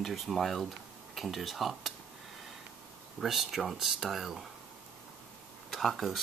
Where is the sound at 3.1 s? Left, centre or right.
Centre.